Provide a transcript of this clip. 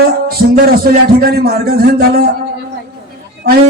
सुंदर असं या ठिकाणी मार्गदर्शन झालं आणि.